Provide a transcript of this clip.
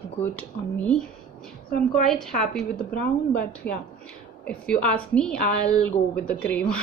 good on me. So I'm quite happy with the brown, but yeah, if you ask me, I'll go with the gray one.